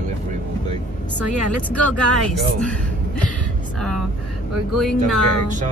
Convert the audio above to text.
Delivery will be. So yeah, let's go, guys. Go. So we're going now.